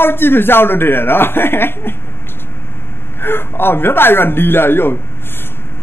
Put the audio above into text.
ကြည့်မကြောက်လို့တည်းနော်။အော်မျက်နှာရွနီလာရော။